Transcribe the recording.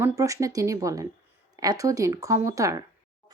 এমন প্রশ্নে তিনি বলেন, এতদিন ক্ষমতার।